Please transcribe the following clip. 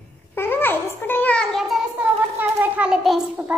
हाँ guys scooter यहाँ आ गया, चलो इसको रोबोट के यहाँ बैठा लेते हैं इसके ऊपर।